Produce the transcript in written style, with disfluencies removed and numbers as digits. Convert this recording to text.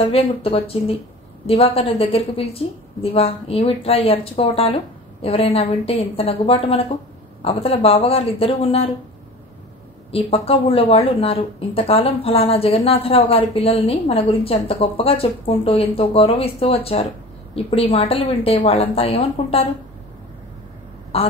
కర్తవ్యం గుర్తుకొచ్చింది. దివాకర్ని దగ్గరకు పిలిచి, దివా, ఏమిట్రా ఈ అరుచుకోవటాలు? ఎవరైనా వింటే ఎంత నగుబాటు మనకు. అవతల బావగారు ఇద్దరూ ఉన్నారు, ఈ పక్క ఊళ్ళో వాళ్ళు ఉన్నారు. ఇంతకాలం ఫలానా జగన్నాథరావు గారి పిల్లల్ని మన గురించి అంత గొప్పగా చెప్పుకుంటూ ఎంతో గౌరవిస్తూ వచ్చారు. ఇప్పుడు ఈ మాటలు వింటే వాళ్ళంతా ఏమనుకుంటారు? ఆ